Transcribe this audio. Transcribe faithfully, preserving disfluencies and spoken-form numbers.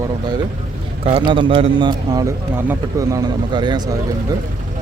അപകടം ഉണ്ടായത്. കാറിനകത്തുണ്ടായിരുന്ന ആൾ മരണപ്പെട്ടു എന്നാണ് നമുക്കറിയാൻ സാധിക്കുന്നത്.